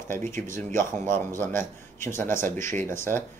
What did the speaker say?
Təbii ki, bizim yaxınlarımıza kimsə nəsə bir şey eləsə,